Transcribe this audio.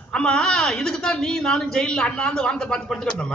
ஆமா, இதுக்கு தான் நீ நானும் ஜெயிலில் அண்ணாந்து வானத்தை பார்த்து படுத்துக்கிட்டோமா?